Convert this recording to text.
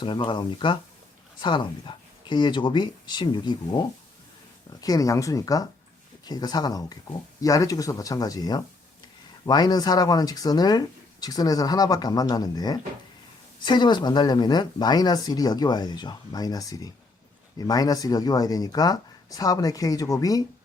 얼마가 나옵니까? 4가 나옵니다. K의 제곱이 16이고 k는 양수니까 k가 4가 나오겠고 이 아래쪽에서 마찬가지예요. Y는 4라고 하는 직선을 직선에서는 하나밖에 안 만나는데 세 점에서 만나려면은 마이너스 1이 여기 와야 되죠. 마이너스 1이. 마이너스 1이 여기 와야 되니까 4분의 k제곱이.